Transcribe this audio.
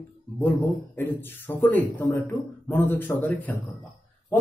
বলবো, এটা সকলেই তোমরা একটু মনোযোগ সহকারে খেয়াল করবা।